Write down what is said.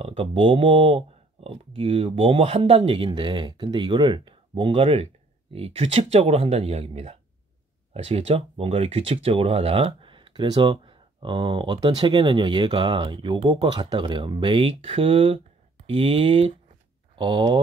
그러니까 뭐뭐 한다는 얘기인데, 근데 이거를 뭔가를 규칙적으로 한다는 이야기입니다. 아시겠죠? 뭔가를 규칙적으로 하다. 그래서 어떤 책에는요, 얘가 요것과 같다 그래요. Make it a